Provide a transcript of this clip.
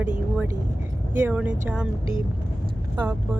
वडी, येळवण्याची आमटी, पापड.